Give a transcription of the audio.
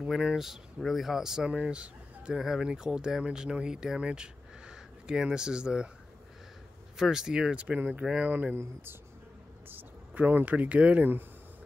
Winters, really hot summers. Didn't have any cold damage, no heat damage. Again, this is the first year it's been in the ground, and it's growing pretty good and